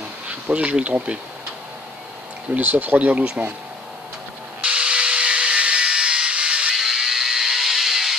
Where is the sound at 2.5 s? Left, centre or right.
Right.